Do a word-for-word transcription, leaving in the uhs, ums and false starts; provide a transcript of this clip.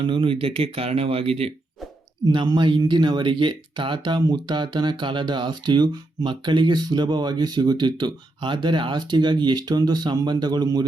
ಕಾನೂನು ಇದಕ್ಕೆ ಕಾರಣವಾಗಿದೆ. ನಮ್ಮ ಹಿಂದಿನವರಿಗೆ ತಾತ ಮುತ್ತಾತನ ಕಾಲದ ಆಸ್ತಿಯು ಮಕ್ಕಳಿಗೆ ಸುಲಭವಾಗಿ ಸಿಗುತ್ತಿತ್ತು. ಆದರೆ ಆಸ್ತಿಗಾಗಿ ಎಷ್ಟೊಂದು ಸಂಬಂಧಗಳು ಮುರಿದು.